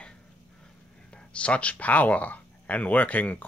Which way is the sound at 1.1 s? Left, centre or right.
Centre.